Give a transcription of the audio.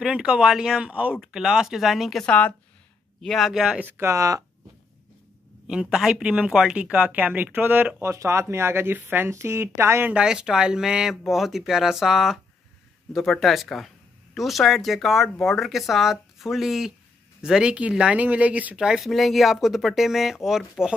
Print का volume out class designing के साथ। ये आ गया इसका इंतहाई प्रीमियम क्वालिटी का कैमरिक ट्राउज़र और साथ में आ गया जी fancy tie and dye style में बहुत ही प्यारा सा दुपट्टा इसका। Two side jacquard border के साथ फुली जरी की लाइनिंग मिलेगी, स्ट्राइप्स मिलेंगी आपको दुपट्टे में और बहुत।